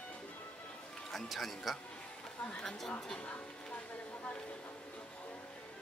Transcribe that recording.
안찬인가? 안찬티.